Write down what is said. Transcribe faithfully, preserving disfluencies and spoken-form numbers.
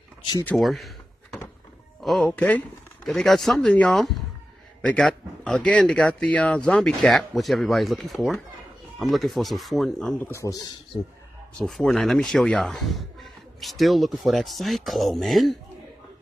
Cheetor. Oh, okay. They got something, y'all. They got, again, they got the uh, zombie cap, which everybody's looking for. I'm looking for some four. I'm looking for some, some four nine. Let me show y'all. Still looking for that Cyclo, man.